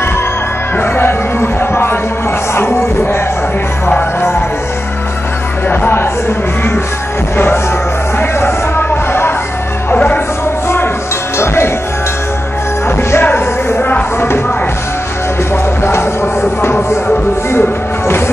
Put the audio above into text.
Repleto de muita paz, de muita saúde, o resto a gente corre atrás. Sejam bem-vindos de coração a coração. Ao Jailson Produções, também. A Michele, aquele abraço, valeu demais. Aquele forte abraço, aos parceiros patrocinadores do Ciro.